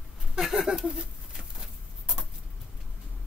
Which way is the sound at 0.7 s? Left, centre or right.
Right.